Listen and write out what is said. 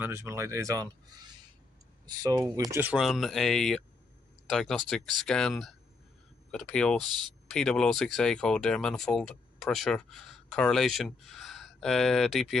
Management light is on. So we've just run a diagnostic scan. Got a P006A code there, manifold pressure correlation. DPF.